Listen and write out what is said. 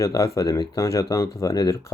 Alfa demek. Tanjant alfa nedir?